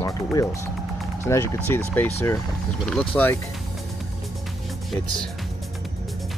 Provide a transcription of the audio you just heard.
Market wheels. So as you can see, the spacer is what it looks like. It's